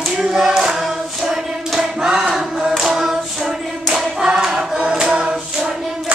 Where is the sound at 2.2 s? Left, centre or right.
Centre.